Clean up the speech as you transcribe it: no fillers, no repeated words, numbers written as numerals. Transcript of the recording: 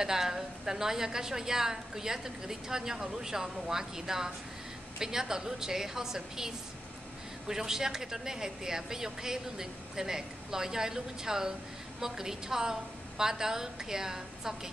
Là nói ya cái số ya cứ nhớ từ cứ đi cho nhau họ lúc rồi mà quá kỳ nó bây giờ tao lúc chế House of Peace cứ trong xe khi đó này hay tiệt bây giờ khi lúc clinic lò dai lúc chờ một cái đi cho ba đỡ kia cho cái.